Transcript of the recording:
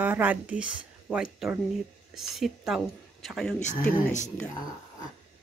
Radish, white turnip, sitaw, tsaka yung steam na isda.